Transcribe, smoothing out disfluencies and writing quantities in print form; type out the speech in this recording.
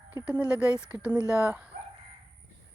കിട്ടുന്നില്ല ഗൈസ്, കിട്ടുന്നില്ല.